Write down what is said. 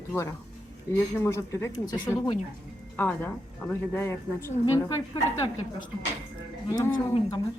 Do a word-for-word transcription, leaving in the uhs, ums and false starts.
Творог. Я не можу привикнути. Це що- сулугуні. А, да? А виглядає як наче Він творог. перетертий просто. Ну там М. сулугуні, там не.